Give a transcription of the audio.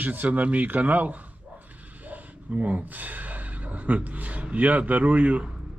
Підпишеться на мій канал. От. Я дарую.